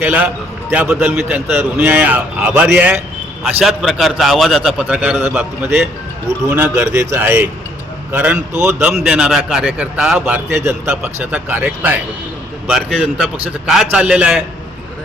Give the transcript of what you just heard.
केला, त्याबद्दल मी त्यांचा ऋणी आहे, आभारी आहे. अशाच प्रकारचा आवाज आता पत्रकाराच्या बाबतीमध्ये उठवणं गरजेचं आहे, कारण तो दम देणारा कार्यकर्ता भारतीय जनता पक्षाचा कार्यकर्ता आहे. भारतीय जनता पक्षाचं काय चाललेलं आहे?